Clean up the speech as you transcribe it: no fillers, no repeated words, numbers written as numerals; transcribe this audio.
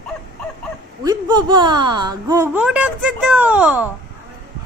ওই বাবা, গোগো ডাকছে তো।